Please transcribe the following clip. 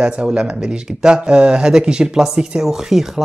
3 ولا ما باليش قداه. هذاك يجي البلاستيك تاعو خفيف.